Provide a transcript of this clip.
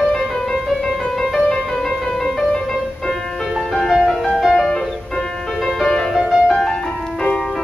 (no speech)